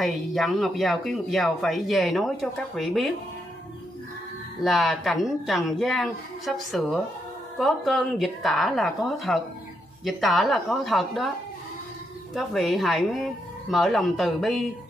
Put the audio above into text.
Thầy dặn Ngọc Giàu kêu Ngọc Giàu phải về nói cho các vị biết là cảnh trần gian sắp sửa có cơn dịch tả là có thật, dịch tả là có thật đó. Các vị hãy mở lòng từ bi.